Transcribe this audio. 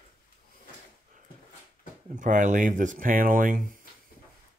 And probably leave this paneling.